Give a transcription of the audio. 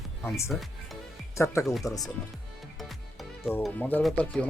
আনছে, 4টা কবুতর আছে ওনার। তো মজার ব্যাপার কি,